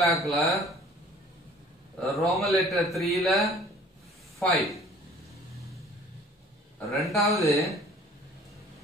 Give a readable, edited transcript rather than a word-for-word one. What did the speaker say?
பேக்ல Roman letter 3ல 5. ரெண்டாவது.